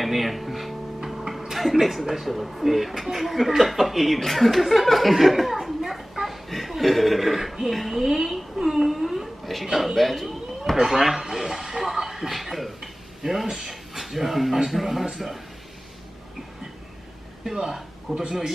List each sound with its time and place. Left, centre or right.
0.0 s speech: centre
1.0 s music: centre
1.5 s speech: centre
6.2 s a sound: centre
7.7 s a woman's voice: centre
8.6 s wail: centre
9.9 s speech: centre
10.8 s a sound: centre
13.6 s speech: centre
18.1 s speech: right